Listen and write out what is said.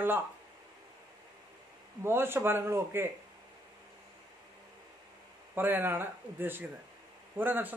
മോശഫലങ്ങളുമൊക്കെ പറയാനാണ് ഉദ്ദേശിക്കുന്നത്. പൂര.